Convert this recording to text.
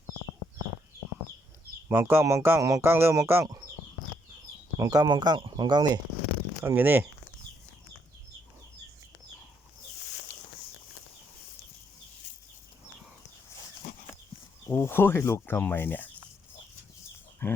มองกล้องมองกล้องมองกล้องเร็วมองกล้อง มองกล้องมองกล้องมองกล้องนี่ กล้องอยู่นี่ โอ้ยลุกทำไมเนี่ย